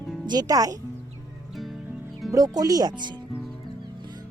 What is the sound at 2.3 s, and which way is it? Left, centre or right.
Speech, centre.